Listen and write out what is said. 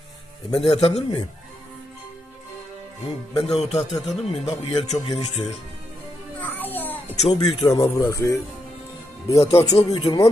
Ben de yatabilir miyim? Hı, ben de o tahta yatabilir miyim? Bak yer çok geniştir. Hayır. Çok büyüktür ama burası. Bu yatak çok büyüktür.